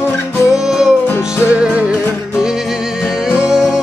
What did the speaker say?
Niongoze.